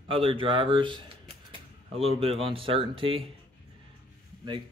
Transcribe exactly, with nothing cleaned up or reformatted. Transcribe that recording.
Other drivers, a little bit of uncertainty. They